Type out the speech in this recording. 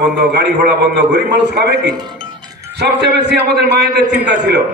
বন্ধ, গাড়ি ঘোড়া বন্ধ, গরিব মানুষ খাবে কি? সবচেয়ে বেশি আমাদের মায়েদের চিন্তা ছিল।